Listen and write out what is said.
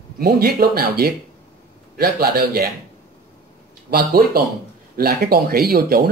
Muốn giết lúc nào giết, rất là đơn giản. Và cuối cùng là cái con khỉ vô chủ.